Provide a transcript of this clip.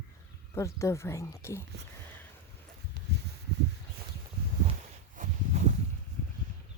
Бордовенький.